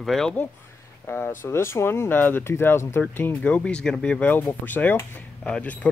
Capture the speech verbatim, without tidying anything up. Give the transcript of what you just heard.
Available. Uh, so this one, uh, the two thousand thirteen Gobi, is gonna be available for sale. Uh, just put